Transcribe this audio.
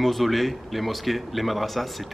Mausolées, les mosquées, les madrasas, c'est